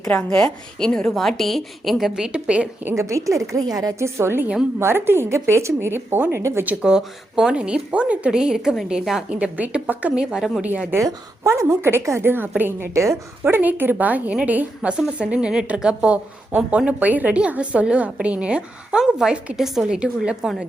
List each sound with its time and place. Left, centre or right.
0.1 s a woman's voice: left; by 2.6 s centre
2.9 s a woman's voice: right
4.0 s a woman's voice: right
6.8 s a woman's voice: centre
10.2 s a woman's voice: centre
11.0 s a woman's voice: right
12.9 s a woman's voice: right
13.5 s a woman's voice: right